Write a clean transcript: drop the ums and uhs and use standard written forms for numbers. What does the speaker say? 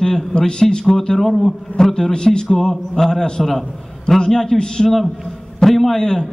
Російського терору, проти російського агресора. Рожнятівщина приймає